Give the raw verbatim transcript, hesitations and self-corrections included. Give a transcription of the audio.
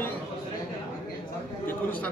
एकोणीस.